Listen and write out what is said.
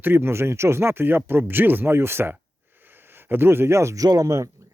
Потрібно вже нічого знати, я про бджіл знаю все. Друзі, я з бджолами.